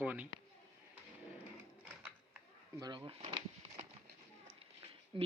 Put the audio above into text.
બરાબર.